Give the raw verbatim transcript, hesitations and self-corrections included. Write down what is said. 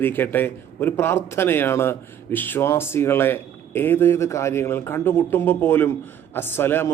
ഇരിക്കട്ടെ, ഒരു പ്രാർത്ഥനയാണ്. വിശ്വാസികളെ ഏതേത് കാര്യങ്ങളിൽ കണ്ടുമുട്ടുമ്പോൾ പോലും അസ്സലാമു.